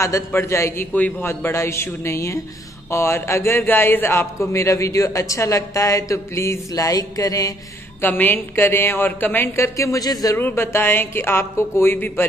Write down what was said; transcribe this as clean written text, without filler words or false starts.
आदत पड़ जाएगी, कोई बहुत बड़ा इशू नहीं है। और अगर गाइज आपको मेरा वीडियो अच्छा लगता है तो प्लीज़ लाइक करें, कमेंट करें और कमेंट करके मुझे ज़रूर बताएं कि आपको कोई भी।